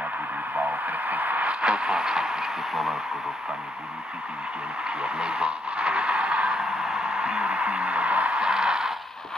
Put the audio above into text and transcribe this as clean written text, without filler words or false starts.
Budú dva okresy. Ešte Slovensko zostane budúci týždeň v čiernej zóne. Prioritnými oblastiami.